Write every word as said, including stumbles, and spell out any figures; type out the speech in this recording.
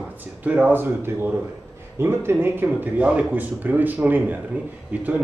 To je razvoj u Taylorove rede. Imate neke materijale koji su prilično linearni i to je